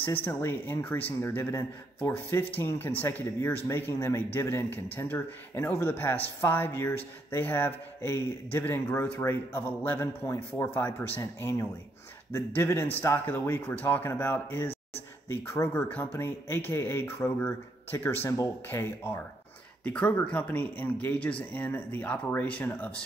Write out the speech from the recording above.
Consistently increasing their dividend for 15 consecutive years, making them a dividend contender. And over the past 5 years, they have a dividend growth rate of 11.45% annually. The dividend stock of the week we're talking about is the Kroger Company, aka Kroger, ticker symbol KR. The Kroger Company engages in the operation of